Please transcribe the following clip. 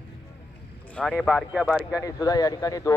आणि बारक्या बारक्याने सुद्धा या ठिकाणी.